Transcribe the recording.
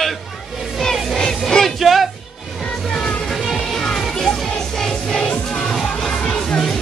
Rondje!